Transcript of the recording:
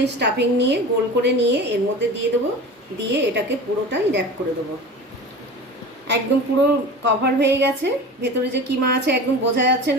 Stuffing নিয়ে গোল করে নিয়ে এর মধ্যে দিয়ে দেবো, দিয়ে এটাকে পুরোটাই র্যাপ করে দেবো। একদম পুরো কভার হয়ে গেছে, ভেতরে যে কিমা আছে একদম বোঝা যাচ্ছে না।